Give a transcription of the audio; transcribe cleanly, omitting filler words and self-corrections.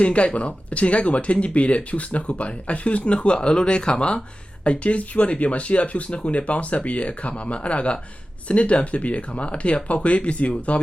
ချိန်ကိုက်ပေါ့နော်အချိန်ကိုက်ကိုမှထိန်းညှိပေးတဲ့ fuse နှစ်ခုပါတယ်။အဲ fuse နှစ်ခုကအလုပ်လုပ်တဲ့အခါမှာအဲ tail fuse ကနေပြီးမှရှေ့က fuse နှစ်ခုနဲ့ပေါင်းစပ်ပြီးတဲ့အခါမှာမှအဲ့ဒါကစနစ်တန်ဖြစ်ပြီးတဲ့အခါမှာအထက်ကဖောက်ခွဲပစ္စည်းကိုသွား